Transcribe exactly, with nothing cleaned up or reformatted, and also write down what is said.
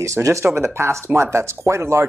So just over the past month, that's quite a large